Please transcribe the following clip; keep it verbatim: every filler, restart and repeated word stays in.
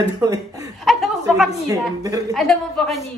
Daw eh. Alam mo ba kanina? December. Alam mo ba kanina?